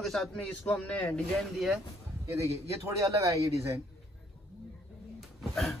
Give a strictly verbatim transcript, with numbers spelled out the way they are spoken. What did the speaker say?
के साथ में इसको हमने डिजाइन दिया है। ये देखिए, ये थोड़ी अलग आएगी डिजाइन।